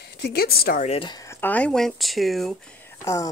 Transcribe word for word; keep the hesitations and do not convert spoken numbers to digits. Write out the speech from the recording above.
To get started, I went to um,